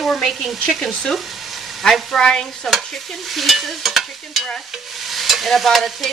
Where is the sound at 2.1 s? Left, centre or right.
Centre.